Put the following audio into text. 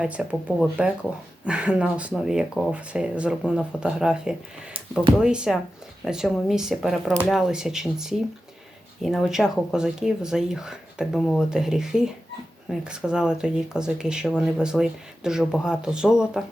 Попове пекло, на основі якого все зроблена фотографія. Бо колись на цьому місці переправлялися ченці, і на очах у козаків за їх, так би мовити, гріхи, як сказали тоді козаки, що вони везли дуже багато золота.